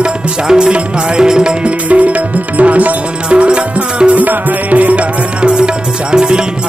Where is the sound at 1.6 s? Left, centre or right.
Right.